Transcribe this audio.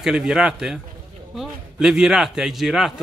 Che le virate? Le virate, hai girato?